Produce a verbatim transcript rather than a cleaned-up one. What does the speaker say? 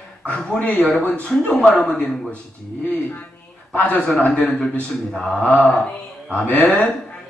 그분이 여러분 순종만 하면 되는 것이지 빠져서는 안 되는 줄 믿습니다. 아멘.